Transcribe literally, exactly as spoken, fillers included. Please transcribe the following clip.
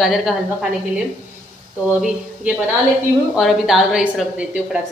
गाजर का हलवा खाने के लिए। तो अभी ये बना लेती हूँ और अभी दाल राइस रख देती हूँ फटाक से।